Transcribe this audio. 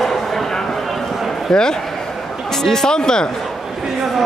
え？3分。